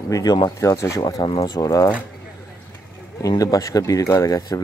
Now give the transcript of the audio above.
Video material çəkib atandan sonra indi başqa briqada gətiriblər.